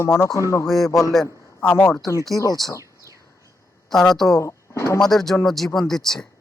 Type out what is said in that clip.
মনক্ষুণ্ণ হয়ে বললেন, আমর, তুমি কি বলছো? তারা তো তোমাদের জন্য জীবন দিচ্ছে।